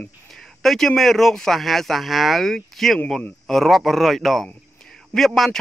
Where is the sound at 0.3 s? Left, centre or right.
Centre.